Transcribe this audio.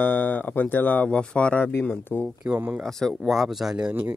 आपण त्याला वफारा बी म्हणतो किंवा मग असं वाफ झालं आणि.